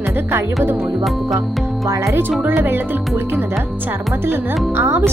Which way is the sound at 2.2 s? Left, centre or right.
Right.